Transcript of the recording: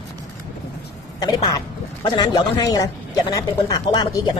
แต่ไม่ได้ปาด เพราะฉะนั้นเดี๋ยวต้องให้อะไรเกียรติมนัสเป็นคนตักเพราะว่าเมื่อกี้เกียรติ